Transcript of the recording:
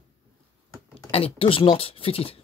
And it does not fit it.